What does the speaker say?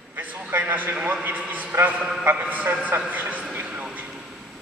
Wysłuchaj naszych modlitw i spraw, aby w sercach wszystkich ludzi.